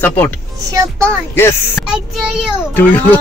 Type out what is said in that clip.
Support. Support. Yes. To you. To you.